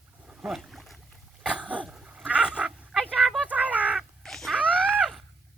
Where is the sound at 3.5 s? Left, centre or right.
Right.